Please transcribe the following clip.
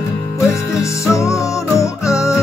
Questi sono.